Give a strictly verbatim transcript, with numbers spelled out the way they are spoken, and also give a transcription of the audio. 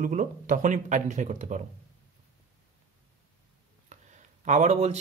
ভুলগুলো তখনই আইডেন্টিফাই করতে পারো। আবারও বলছি।